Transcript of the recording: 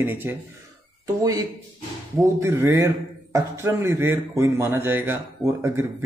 नीचे, तो वो एक बहुत ही rare, extremely rare coin माना जाएगा। और अगर